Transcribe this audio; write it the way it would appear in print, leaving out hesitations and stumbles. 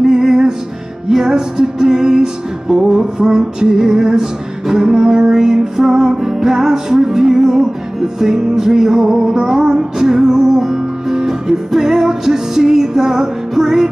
Yesterday's bold frontiers, glimmering from past review, the things we hold on to. You fail to see the great.